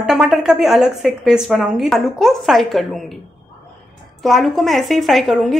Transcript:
टमाटर का भी अलग से एक पेस्ट बनाऊंगी। आलू को फ्राई कर लूँगी। तो आलू को मैं ऐसे ही फ्राई करूँगी।